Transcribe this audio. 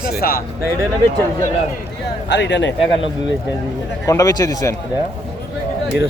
না, এটা না বেচে দিছি আমরা। আর এটা নে। 91 বেচে দিছি। কোনটা বেচে দিছেন? এটা।